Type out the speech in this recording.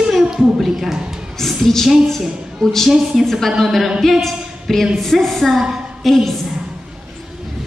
Публика, встречайте, участница под номером 5, принцесса Эльза.